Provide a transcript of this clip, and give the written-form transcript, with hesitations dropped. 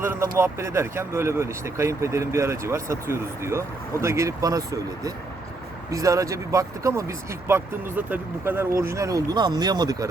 Aralarında muhabbet ederken böyle böyle işte kayınpederin bir aracı var, satıyoruz diyor. O da gelip bana söyledi. Biz de araca bir baktık ama biz ilk baktığımızda tabii bu kadar orijinal olduğunu anlayamadık.